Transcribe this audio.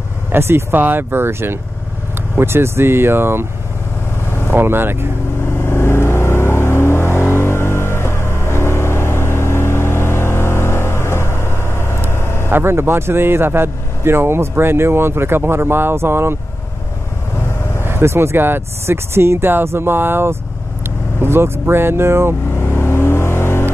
SE5 version, which is the automatic. I've ridden a bunch of these. I've had, you know, almost brand new ones with a couple hundred miles on them. This one's got 16,000 miles. Looks brand new.